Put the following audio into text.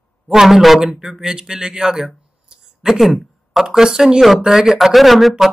वो हमें लॉगिन पे पेज पे लेके आ गया। लेकिन अब क्वेश्चन ये होता है कि अगर हमें पता